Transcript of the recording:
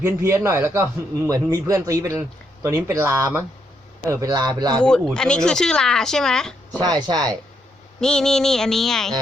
พี้ยนๆหน่อยแล้วก็เหมือนมีเพื่อนซีเป็นตัวนี้เป็นลามั้งเออเป็นลาเป็นลาเป็นอูฐ อันนี้คือชื่อลาใช่ไหม ใช่ใช่ นี่นี่นี่อันนี้ไง